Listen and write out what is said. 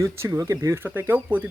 ছিল, ওকে ভিউজটা থেকেও প্রতি।